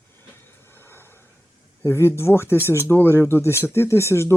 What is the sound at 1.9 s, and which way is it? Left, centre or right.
Speech, left.